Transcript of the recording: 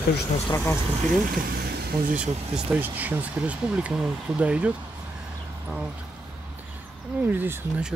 Конечно, на Астраханском переулке. Вот здесь вот представитель Чеченской Республики, он туда идет. Вот. Ну, здесь, значит,